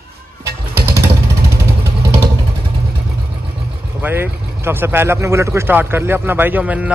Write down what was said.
तो भाई सबसे पहले अपनी बुलेट को स्टार्ट कर लिया अपना भाई, जो मैंने।